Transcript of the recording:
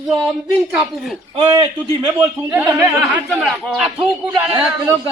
સમજીને કાપું છું. ઓય, તું ધીમે બોલ, તું તમે આ હાથ ચમ રાખો? આ થૂક ઉડાડે. પેલો.